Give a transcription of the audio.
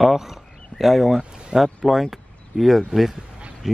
Ach, ja jongen. Hup, plank. Hier ligt.